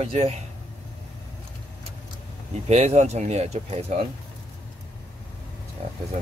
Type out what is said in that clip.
이제 이 배선 정리해야죠. 배선. 자, 배선.